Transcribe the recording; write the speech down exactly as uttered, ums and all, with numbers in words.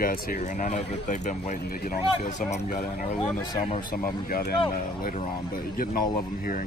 Guys here, and I know that they've been waiting to get on the field. Some of them got in early in the summer, some of them got in uh, later on, but getting all of them here.